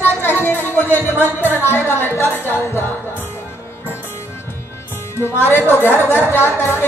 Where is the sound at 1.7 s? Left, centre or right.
Left.